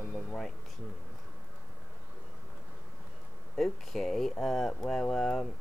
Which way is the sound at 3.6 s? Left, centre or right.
Centre.